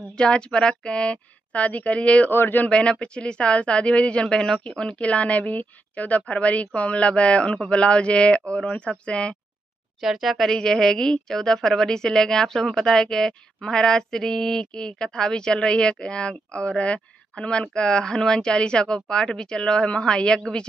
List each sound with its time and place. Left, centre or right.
0.2 s speech: centre
2.3 s speech: left
2.6 s a woman's voice: centre
9.9 s a woman's voice: centre